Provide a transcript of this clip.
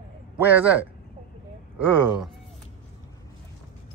Where is that? Ugh.